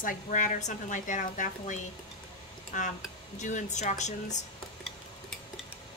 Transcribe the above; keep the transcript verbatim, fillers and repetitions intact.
Like bread or something like that, I'll definitely um, do instructions.